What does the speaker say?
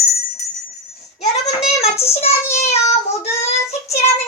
여러분들 마칠 시간이에요. 모두 색칠하는.